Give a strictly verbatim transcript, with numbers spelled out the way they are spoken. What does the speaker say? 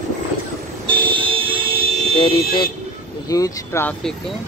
There is a huge traffic.